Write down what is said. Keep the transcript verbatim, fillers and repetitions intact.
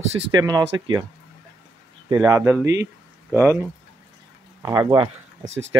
O sistema nosso aqui, ó. Telhado ali, cano, água, a cisterna.